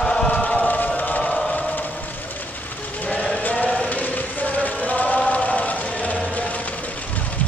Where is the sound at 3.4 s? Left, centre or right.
Left.